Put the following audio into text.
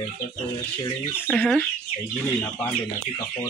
Shillings. Saa ingine inapanda inafika.